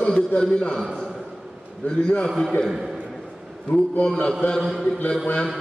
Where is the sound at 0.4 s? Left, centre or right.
Centre.